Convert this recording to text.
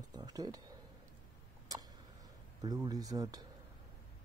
Was da steht? Blue Lizard.